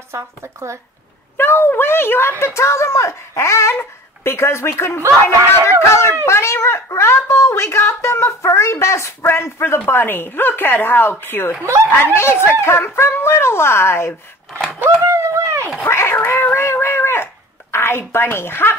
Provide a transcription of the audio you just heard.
Off the cliff. No way, you have to tell them what. And because we couldn't find another colored bunny raffle, we got them a furry best friend for the bunny. Look at how cute. And these are come from Little Live. Move out of the way. I bunny hop.